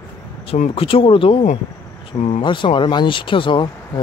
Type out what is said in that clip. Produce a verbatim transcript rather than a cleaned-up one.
좀 그쪽으로도 좀 활성화를 많이 시켜서.